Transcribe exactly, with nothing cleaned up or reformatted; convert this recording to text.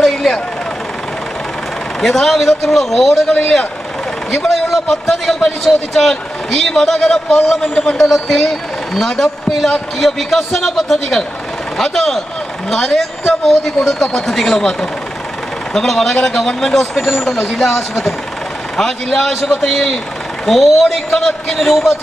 ഇല്ല, യഥാവിധത്തിലുള്ള റോഡുകളില്ല. ഇവിടെയുള്ള പദ്ധതികൾ പരിശോധിച്ചാൽ ഈ വടകര പാർലമെന്റ് മണ്ഡലത്തിൽ നടപ്പിലാക്കിയ വികസന പദ്ധതികൾ അത് നരേന്ദ്രമോദി കൊടുത്ത പദ്ധതികൾ മാത്രമാണ്. നമ്മുടെ വടകര ഗവൺമെന്റ് ഹോസ്പിറ്റൽ ഉണ്ടല്ലോ, ജില്ലാ ആശുപത്രി. ആ ജില്ലാ ആശുപത്രിയിൽ കോടിക്കണക്കിന് രൂപ.